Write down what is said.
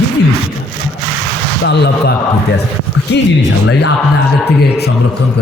কি জিনিস এটা? তো আল্লাহ পাক দিতে আছে। কি জিনিস আল্লাহ, আপনি আগের থেকে সংরক্ষণ করে।